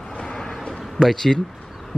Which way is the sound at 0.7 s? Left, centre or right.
Centre.